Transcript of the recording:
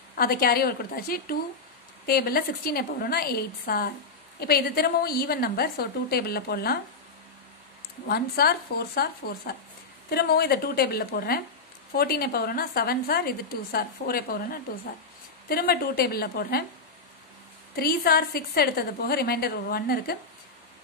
அதை carry over கொடுத்தாச்சு. 2 டேபிளில் 16 எப்போ வரும்னா 8 சார். இப்போ இது திரும்பவும் even number, so 2 டேபிளில் போடலாம். 1 sir 4 sir 4 sir. திரும்பவும் இதை 2 டேபிளில் போடுறேன். 14 எப்போ வரும்னா 7 சார், இது 2 சார். 4 எப்போ வரும்னா 2 சார். திரும்ப 2 டேபிளில் போடுறேன். 3 சார் 6 எடுத்தது போக ரிமைண்டர் ஒரு 1 இருக்குது.